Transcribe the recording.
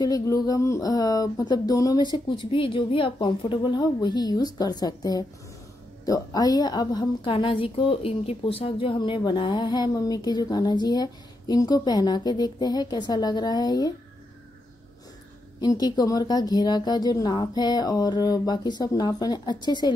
Actually glue गम मतलब दोनों में से कुछ भी जो भी आप कंफर्टेबल हो वही यूज़ कर सकते हैं। तो आइए अब हम कान्हा जी को इनकी पोशाक जो हमने बनाया है, मम्मी के जो कान्हा जी है, इनको पहना के देखते हैं कैसा लग रहा है ये। इनकी कमर का घेरा का जो नाप है और बाकी सब नाप मैंने अच्छे से।